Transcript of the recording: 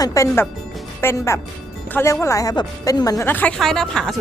มันเป็นแบบเขาเรียกว่าอะไรคะแบบเป็นเหมือนคล้ายๆหน้าผา